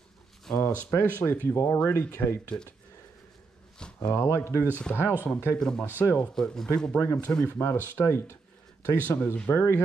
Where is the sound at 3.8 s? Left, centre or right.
Centre.